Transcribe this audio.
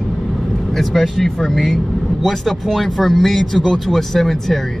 Especially for me. What's the point for me to go to a cemetery?